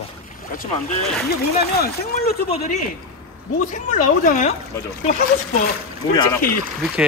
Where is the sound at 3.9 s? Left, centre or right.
Left.